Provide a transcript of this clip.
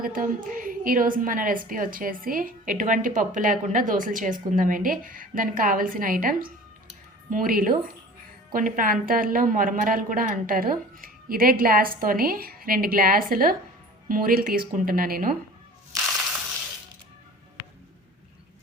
స్వాగతం. ఈరోజు మన రెసిపీ వచ్చేసి ఎటువంటి పప్పు లేకుండా దోశలు చేసుకుందామండి. దానికి కావాల్సిన ఐటమ్స్ మూరీలు, కొన్ని ప్రాంతాల్లో మొరమరాలు కూడా అంటారు. ఇదే గ్లాస్తోని 2 గ్లాసులు మూరీలు తీసుకుంటున్నా నేను.